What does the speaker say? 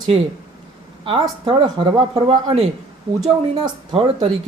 છે. આ સ્થળ હરવા ફરવા અને ઉજવણીના સ્થળ તરીકે.